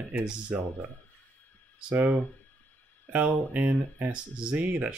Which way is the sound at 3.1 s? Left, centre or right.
Right.